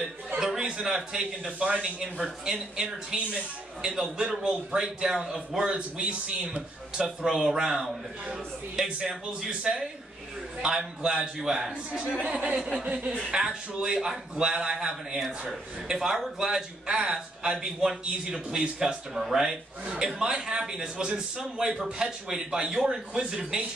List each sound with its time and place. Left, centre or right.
0.6 s a man's voice: centre
7.2 s a man's voice: centre
11.0 s speech: right
12.2 s a man's voice: right
13.3 s a man's voice: centre